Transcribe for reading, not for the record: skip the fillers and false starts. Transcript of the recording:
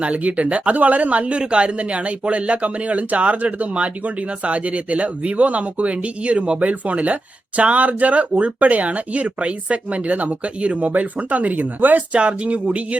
നൽകിയിട്ടുണ്ട്. അത് വളരെ നല്ലൊരു കാര്യം തന്നെയാണ്. ഇപ്പോൾ എല്ലാ കമ്പനികളും ചാർജർ എടുത്ത് മാറ്റിക്കൊണ്ടിരിക്കുന്ന സാഹചര്യത്തിൽ വിവോ നമുക്ക് വേണ്ടി ഈ ഒരു മൊബൈൽ ഫോണിൽ ചാർജർ ഉൾപ്പെടെയാണ് ഈ ഒരു പ്രൈസ് സെഗ്മെന്റിൽ നമുക്ക് ഈ ഒരു മൊബൈൽ ഫോൺ തന്നിരിക്കുന്നത്. റിവേഴ്സ് ചാർജിങ് കൂടി ഈ